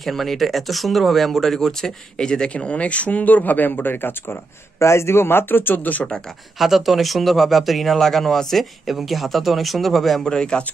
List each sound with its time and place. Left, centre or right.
0.0 s speech: centre; by 4.4 s left
4.7 s speech: left
6.6 s speech: centre